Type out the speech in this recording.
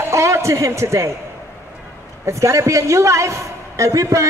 All to Him today. It's gonna be a new life, a rebirth.